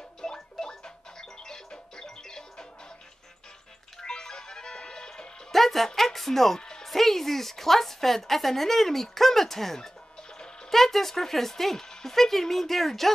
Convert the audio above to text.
That's an X note. Says is classified as an enemy combatant. That description stinks. You think you mean they're just